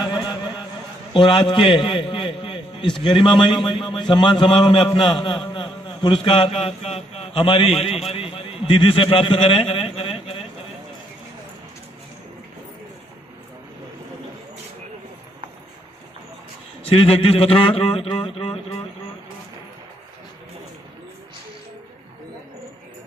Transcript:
और आज के इस गरिमामयी सम्मान समारोह में अपना पुरस्कार हमारी दीदी से प्राप्त करें। श्री जगदीश पत्रोड़।